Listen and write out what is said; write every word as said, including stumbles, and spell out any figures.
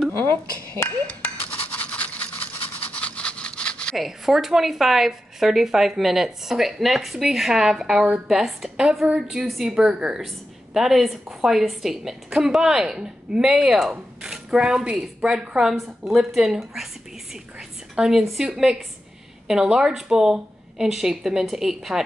Okay. Okay, four twenty-five, thirty-five minutes. Okay, next we have our best ever juicy burgers. That is quite a statement. Combine mayo, ground beef, breadcrumbs, Lipton recipe secrets, onion soup mix in a large bowl and shape them into eight patties.